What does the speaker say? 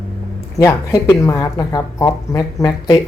อยากให้เป็น mask นะครับ off max max เอ